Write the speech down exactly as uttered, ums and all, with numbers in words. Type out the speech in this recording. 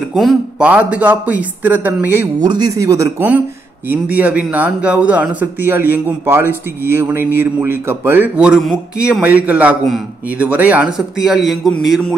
பாதுகாப்பு ஸ்திரத்தன்மையை உறுதி செய்வதற்கும் இந்தியாவின் நான்காவது அணுசக்தியால் இயங்கும் பாலிஸ்டிக் ஏவுகணை நீர்மூழ்கி கப்பல் ஒரு முக்கிய மைல்கல்லாகும். இதுவரை அணுசக்தியால் இயங்கும் நீர்மூழ்கி